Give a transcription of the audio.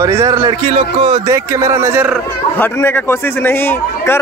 और इधर लड़की लोग को देख के मेरा नज़र हटने का कोशिश नहीं कर।